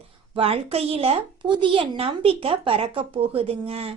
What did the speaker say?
வாழ்க்கையில புதிய நம்பிக்கை பறக்க போகுதுங்க.